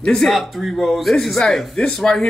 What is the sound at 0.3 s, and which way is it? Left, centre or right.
A man's voice, centre.